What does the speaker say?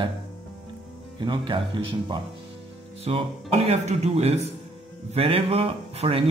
That, calculation part. So all you have to do is, wherever for any